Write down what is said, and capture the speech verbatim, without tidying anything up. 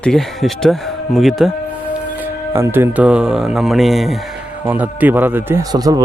ಇಷ್ಟ ಮುಗೀತು. ಅಂತೂ ಇಂತೂ ನಮ್ಮ ಮನೆ ಒಂದು ಹತ್ತಿ ಬರತೈತಿ ಸ್ವಲ್ಪ ಸ್ವಲ್ಪ.